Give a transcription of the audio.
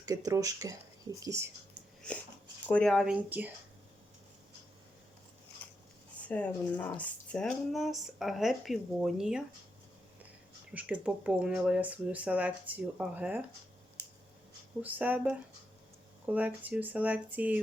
Трошки якісь корявенькі. Це в нас АГ Півонія. Трошки поповнила я свою селекцію АГ у себе. Колекцію селекції.